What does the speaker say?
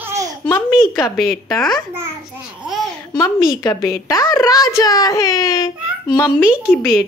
Mummy का बेटा, mummy का बेटा राजा है। मम्मी की बेटी।